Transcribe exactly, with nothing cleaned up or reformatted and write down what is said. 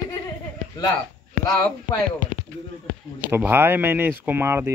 लाओ लाओ पाएगा। तो भाई मैंने इसको मार दिया।